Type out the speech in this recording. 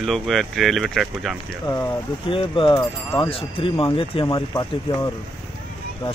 लोग railway track को जाम किया। देखिए, 5 सूत्री मांगे थी हमारी पार्टी की और।